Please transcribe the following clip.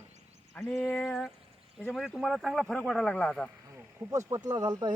आणि याच्यामध्ये तुम्हाला चांगला फरक वाटायला लागला आता. खूपच पतला झालता.